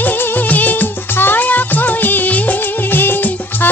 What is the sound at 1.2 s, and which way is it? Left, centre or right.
Music, left.